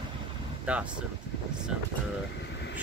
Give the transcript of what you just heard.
Da, sunt.